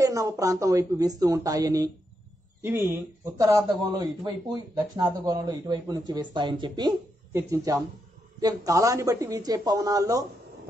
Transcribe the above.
నవ ప్రాంతం వైపు వీస్తూ ఉంటాయని, ఇవి ఉత్తరార్ధగోళంలో ఇటువైపు దక్షిణార్ధగోళంలో ఇటువైపు నుంచి వేస్తాయని చెప్పి చర్చించాం. ఇక కాలాన్ని బట్టి వీచే పవనాల్లో